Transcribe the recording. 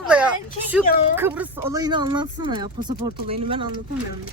Ya, şu Kıbrıs olayını anlatsana ya, pasaport olayını ben anlatamıyorum.